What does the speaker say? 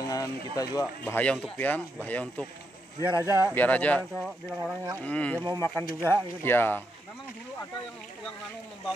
Dengan kita juga bahaya untuk pian, bahaya untuk biar aja. Biar aja. Bilang orangnya dia mau makan juga gitu. Ya. Memang dulu ada yang anu membawa.